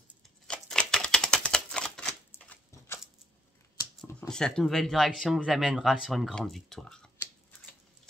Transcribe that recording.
Cette nouvelle direction vous amènera sur une grande victoire.